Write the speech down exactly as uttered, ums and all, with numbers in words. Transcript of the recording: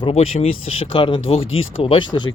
Робоче місце шикарне, двохдіскове. Бачите ж,